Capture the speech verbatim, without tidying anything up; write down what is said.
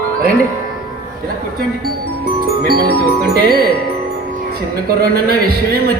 రండి, ఇలా కూర్చోండి. మిమ్మల్ని చూస్తుంటే చిన్న కుర్రోడన్న విషయమే.